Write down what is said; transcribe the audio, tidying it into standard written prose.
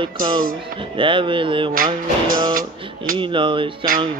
Coast that really wants me up. You know it's time.